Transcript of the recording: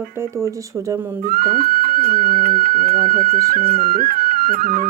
তো ওই যে সোজা মন্দিরটা, রাধা কৃষ্ণের মন্দির, ওখানে।